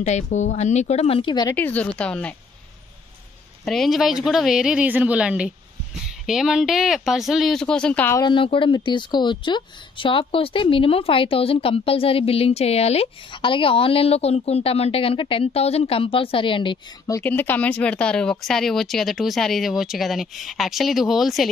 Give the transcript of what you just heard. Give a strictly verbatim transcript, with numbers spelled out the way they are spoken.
Type అన్నీ కూడా మనకి వెరైటీస్ దొరుకుతూ ఉన్నాయి. రేంజ్ వైజ్ కూడా వెరీ రీజనబుల్ అండి. ఏమంటే పర్సనల్ యూజ్ కోసం కావాలన్నా కూడా మీరు తీసుకోవచ్చు. షాప్కి వస్తే minimum five thousand compulsory billing చేయాలి. అలాగే ఆన్లైన్లో కొనుక్కుంటామంటే కనుక ten thousand compulsory అండి. మళ్ళీ కింద కమెంట్స్ పెడతారు, ఒక శారీ ఇవ్వచ్చు కదా, టూ శారీస్ ఇవ్వచ్చు కదా అని. యాక్చువల్లీ ఇది హోల్సేల్.